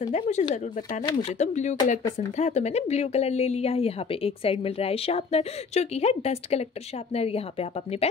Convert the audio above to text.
है मुझे ज़रूर बताना। मुझे तो ब्लू कलर पसंद था तो मैंने ब्लू कलर ले लिया। यहाँ पे एक साइड मिल रहा है शार्पनर जो कि है dust collector sharpener. यहाँ पे आप अपने पेन